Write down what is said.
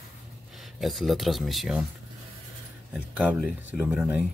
Esta es la transmisión. El cable, si lo miran ahí.